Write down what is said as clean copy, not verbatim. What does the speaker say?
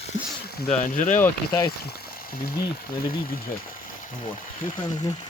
Да, джерела китайські, любі, на любий бюджет. Вот. Шифенги.